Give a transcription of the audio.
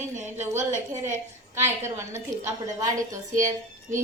ને એટલે વલ્લે ઘેરે કાંઈ કરવાનું નથી. આપણે વાડી તો છે જ.